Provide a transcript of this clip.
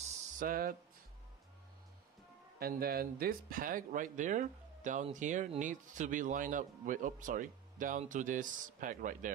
Set. And then this peg right there, down here, needs to be lined up with, oh, sorry, down to this peg right there.